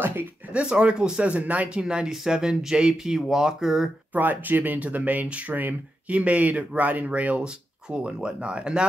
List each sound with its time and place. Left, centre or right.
0.0 s a sound: right
0.5 s speech: right
1.3 s speech: right; by 3.9 s centre
4.1 s speech: right
6.0 s speech: right